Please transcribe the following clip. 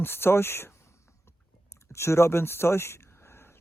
Coś, czy robiąc coś,